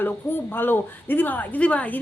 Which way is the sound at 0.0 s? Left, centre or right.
Left.